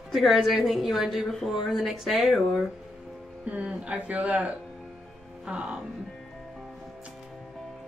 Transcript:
Sakura, is there anything you want to do before the next day, or? I feel that.